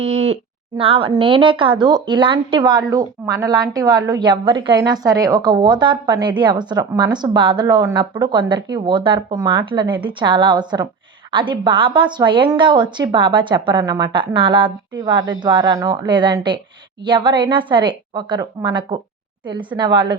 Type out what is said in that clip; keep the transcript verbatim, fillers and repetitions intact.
ఈ నా నేనే కాదు, ఇలాంటి వాళ్ళు మనలాంటి వాళ్ళు ఎవరికైనా సరే ఒక ఓదార్పు అనేది అవసరం. మనసు బాధలో ఉన్నప్పుడు కొందరికి ఓదార్పు మాటలు అనేది చాలా అవసరం. అది బాబా స్వయంగా వచ్చి బాబా చెప్పరన్నమాట. నాలాంటి వారి ద్వారానో లేదంటే ఎవరైనా సరే ఒకరు మనకు తెలిసిన వాళ్ళు.